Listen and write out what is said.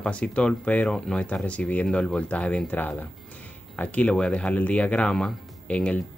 Capacitor, pero no está recibiendo el voltaje de entrada. Aquí le voy a dejar el diagrama. En el